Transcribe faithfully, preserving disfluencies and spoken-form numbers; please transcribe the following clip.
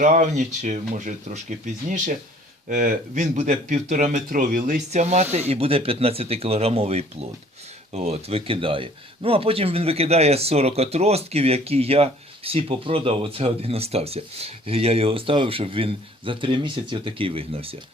Травні чи може трошки пізніше. Е, Він буде півтораметрові листя мати і буде п'ятнадцятикілограмовий плод. От, викидає. Ну, а потім він викидає сорок отростків, які я всі попродав, оце один остався. Я його оставив, щоб він за три місяці отакий вигнався.